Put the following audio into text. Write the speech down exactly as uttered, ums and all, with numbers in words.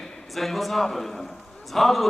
за Його заповідями. Згадувати.